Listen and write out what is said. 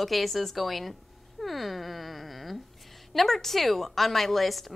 Cases going, Number 2 on my list,